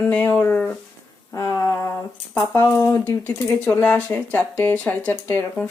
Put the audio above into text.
ওর পাপাও duty থেকে চলে আসে 4টে 4:30 এরকম।